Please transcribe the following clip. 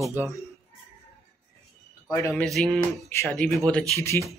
होगा। Quite amazing, शादी भी बहुत अच्छी थी।